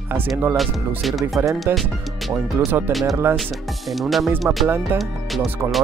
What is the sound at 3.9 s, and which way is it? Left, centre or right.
Speech, centre.